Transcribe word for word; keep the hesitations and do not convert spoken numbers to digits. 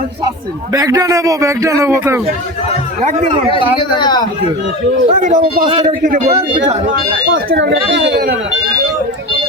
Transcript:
ব্যাগটা নেবো, ব্যাগটা নেবো। তাও। ব্যাগ দেবো না। আরে বাবা, পাঁচ টাকার কি দেবো? পাঁচ টাকার ব্যাগ কি দেবো?